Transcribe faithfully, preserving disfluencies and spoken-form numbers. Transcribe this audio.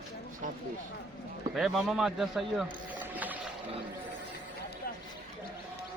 ছাব্বিশ। এ মামা মাছ যাস।